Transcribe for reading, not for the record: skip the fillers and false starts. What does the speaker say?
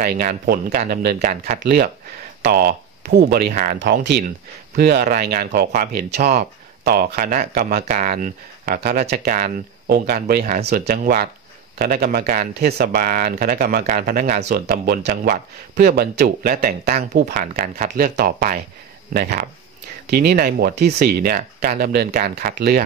รายงานผลการดำเนินการคัดเลือกต่อผู้บริหารท้องถิ่น เพื่อรายงานขอความเห็นชอบต่อคณะกรรมการข้าราชการองค์การบริหารส่วนจังหวัด คณะกรรมการเทศบาล คณะกรรมการพนักงานส่วนตำบลจังหวัด เพื่อบรรจุและแต่งตั้งผู้ผ่านการคัดเลือกต่อไปนะครับ ทีนี้ในหมวดที่4เนี่ยการดำเนินการคัดเลือก